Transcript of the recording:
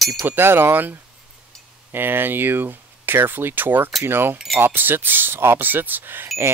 You put that on, and you carefully torque, you know, opposites, opposites,